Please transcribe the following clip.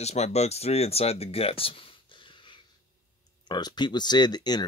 Just my Bugz 3 inside the guts. Or as Pete would say, the